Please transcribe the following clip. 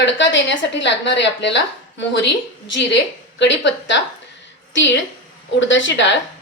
तडका देण्यासाठी लागणार आहे आपल्याला मोहरी, जिरे, कढीपत्ता, तीळ, उडदाची डाळ.